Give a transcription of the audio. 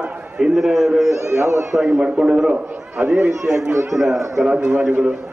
ಹಿಂದಿನ ಯಾವ ಹೊತ್ತಾಗಿ ಮಾಡ್ಕೊಂಡಿದ್ರು ಅದೇ ರೀತಿಯಾಗಿ ಇವತ್ತಿನ ಕಲಾಭಿಮಾನಿಗಳು.